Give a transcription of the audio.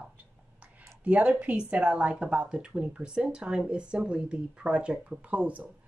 The other piece that I like about the 20% time is simply the project proposal.